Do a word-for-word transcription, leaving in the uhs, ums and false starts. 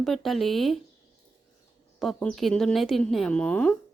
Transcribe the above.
పెట్టాలి. పాపం కింద ఉన్నాయి తింటున్నాయేమో.